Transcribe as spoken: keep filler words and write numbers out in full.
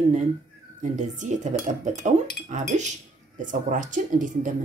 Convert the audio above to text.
ይህንን እንደዚህ የተበጠበጠውን አብሽ ለፀጉራችን እንዴት እንደምን